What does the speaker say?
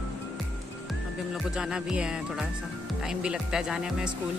अभी हम लोग को जाना भी है, थोड़ा सा टाइम भी लगता है जाने में स्कूल।